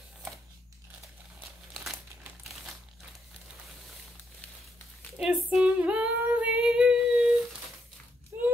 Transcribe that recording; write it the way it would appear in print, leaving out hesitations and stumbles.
It's some money.